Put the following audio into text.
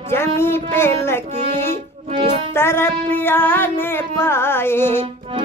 जमी पे लकीर इस तरफ आने पाए।